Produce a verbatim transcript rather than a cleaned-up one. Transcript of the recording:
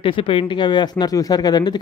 పెట్టేసి పెయింటింగ్ అవి వేస్తున్నారు చూసారు కదండి. ఇది.